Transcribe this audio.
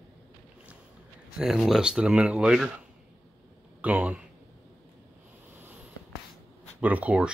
And less than a minute later, gone. But of course,